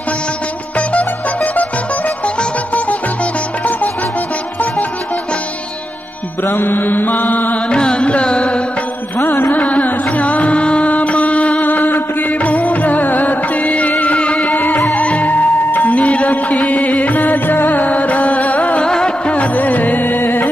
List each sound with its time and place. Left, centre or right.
0.7 s music: left
6.4 s mantra: left
7.7 s carnatic music: centre
9.2 s music: left
9.6 s carnatic music: left
10.1 s music: left
14.4 s music: left
18.9 s music: centre; by 20.4 s left